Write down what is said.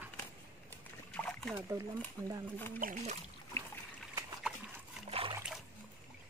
Wala daw lamok. Ang dami-dami lamok.